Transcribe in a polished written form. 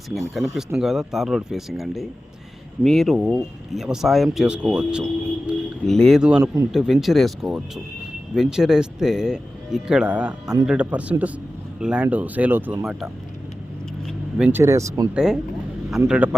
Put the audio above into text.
అండి. కనిపిస్తుంది కదా, tar road facing అండి. మీరు వ్యవసాయం చేసుకోవచ్చు, లేదు అనుకుంటే వెంచర్ వేసుకోవచ్చు. వెంచర్ వేస్తే ఇక్కడ 100% ల్యాండ్ సేల్ అవుతుంది అన్నమాట. వెంచర్ వేసుకుంటే 100.